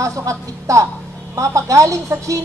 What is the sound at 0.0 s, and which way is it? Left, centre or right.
Speech, right.